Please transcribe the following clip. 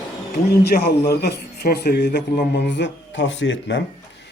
Bu ince halılarda son seviyede kullanmanızı tavsiye etmem.